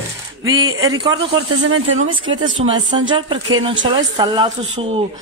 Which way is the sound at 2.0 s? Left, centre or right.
Centre.